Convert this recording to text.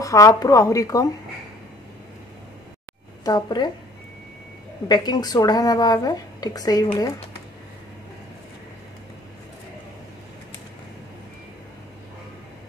ହାଫ୍ରୁ ଆହୁରି କମ୍। ତାପରେ baking soda ନେବା ଏବେ ଠିକ୍ ସେଇଭଳିଆ।